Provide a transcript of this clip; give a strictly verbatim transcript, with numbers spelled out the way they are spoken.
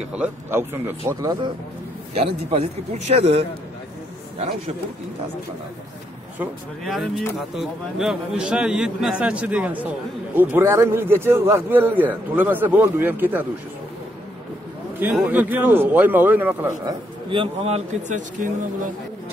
Qilib auksionda sotiladi, yana depozitga pul tushadi. Yana o'sha pul keyin tasdiqlanadi. Shu. Bir yarim yil. Yo'q, o'sha yetmasachi degan savol. U bir yarim yilgacha vaqt berilgan. To'lamasa bo'ldi, u ham ketadi o'sha suv. Keyin U oyma-oy nima qiladi, ha? U ham qamalib ketsachi, keyin nima bo'ladi?